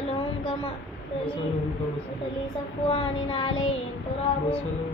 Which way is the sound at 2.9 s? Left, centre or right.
Centre.